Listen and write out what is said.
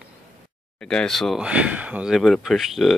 Alright guys, so I was able to push the